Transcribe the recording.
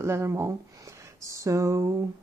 Lenormand. So.